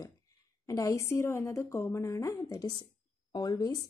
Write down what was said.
And I0 എന്നത് common ആണ്, that is always.